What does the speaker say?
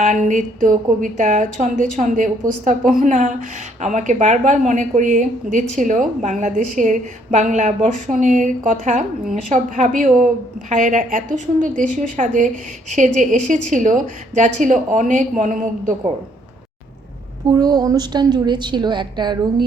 নৃত্য, কবিতা, ছন্দে ছন্দে উপস্থাপনা আমাকে বারবার মনে করিয়ে দিচ্ছিল বাংলাদেশের বাংলা বর্ষণের কথা। সব ভাবি ও ভাইয়েরা এত সুন্দর দেশীয় সাজে সেজে এসেছিল, যা ছিল অনেক মনোমুগ্ধকর। পুরো অনুষ্ঠান জুড়ে ছিল একটা রঙিন।